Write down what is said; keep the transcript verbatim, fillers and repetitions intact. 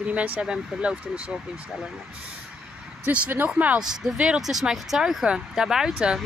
Die mensen hebben hem geloofd in de zorginstellingen. Dus we, nogmaals, de wereld is mijn getuige. Daarbuiten.